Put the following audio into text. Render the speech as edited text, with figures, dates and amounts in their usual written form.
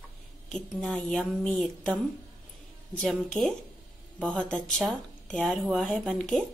कितना यम्मी एकदम जम के बहुत अच्छा तैयार हुआ है बनके।